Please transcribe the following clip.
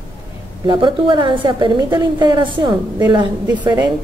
La protuberancia permite la integración de las diferentes